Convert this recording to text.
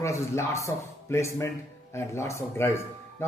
Is lots of placement and lots of drives. Now